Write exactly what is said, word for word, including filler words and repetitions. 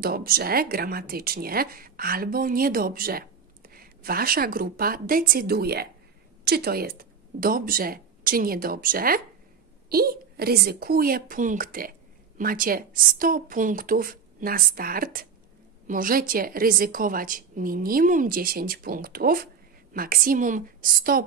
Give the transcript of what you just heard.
Dobrze gramatycznie albo niedobrze. Wasza grupa decyduje, czy to jest dobrze, czy niedobrze, i ryzykuje punkty. Macie sto punktów na start. Możecie ryzykować minimum dziesięć punktów, maksimum sto.